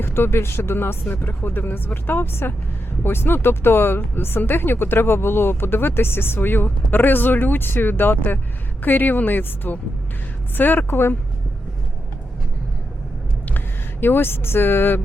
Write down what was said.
Ніхто більше до нас не приходив, не звертався. Ось, ну, тобто сантехніку треба було подивитися, свою резолюцію дати керівництву церкви. І ось це.